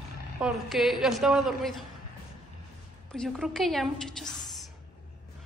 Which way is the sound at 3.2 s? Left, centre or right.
Centre.